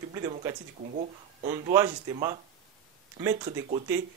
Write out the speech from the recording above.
République démocratique du Congo, on doit justement mettre de côté.